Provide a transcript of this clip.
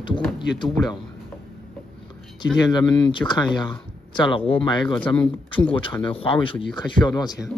也读不了。今天咱们去看一下，在老挝买一个咱们中国产的华为手机，还需要多少钱？